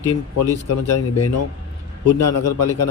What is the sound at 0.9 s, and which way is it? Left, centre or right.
A man's voice, left.